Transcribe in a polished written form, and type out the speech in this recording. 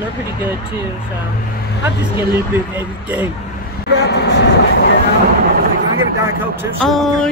They're pretty good too, so I'll just get a little bit of everything. She's like, yeah. I was like, can I get a Diet Coke too? She's like, okay.